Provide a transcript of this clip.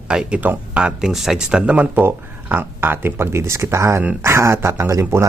Ay itong ating side stand naman po ang ating pagdidiskitahan. Tatanggalin po natin.